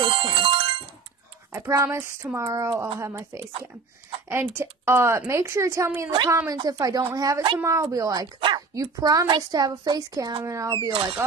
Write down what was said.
Face cam. I promise tomorrow I'll have my face cam. And make sure to tell me in the comments if I don't have it tomorrow. I'll be like, you promised to have a face cam, and I'll be like,